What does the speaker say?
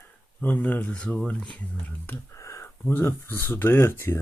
Onlar da sobanın kenarında. Bu da pusuda yatıyor.